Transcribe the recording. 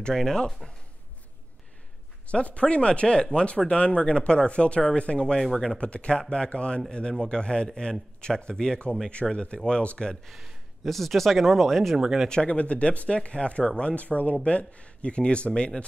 Drain out. So that's pretty much it. Once we're done, we're going to put our filter, everything away. We're going to put the cap back on, and then we'll go ahead and check the vehicle, make sure that the oil's good. This is just like a normal engine. We're going to check it with the dipstick after it runs for a little bit. You can use the maintenance